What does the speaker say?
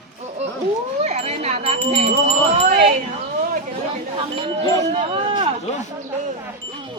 โอ้โอ้อุ้ยอะไรน่ารักแท้โอ้ย ทำน้ำจิ้มเนาะ